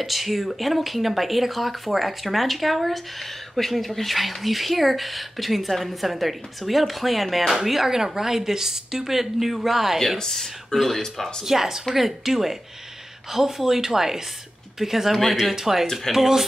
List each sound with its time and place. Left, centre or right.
0.0 s a woman's voice: centre
10.1 s speech: centre
10.4 s speech: centre
11.4 s a woman's voice: centre